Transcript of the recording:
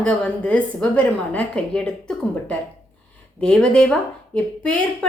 அங்கே வந்து சிவபெருமான கையெடுத்து கும்பிட்டார். தேவதேவா, எப்பேற்பட்ட